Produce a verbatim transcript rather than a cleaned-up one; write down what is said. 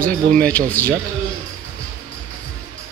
Bulmaya çalışacak.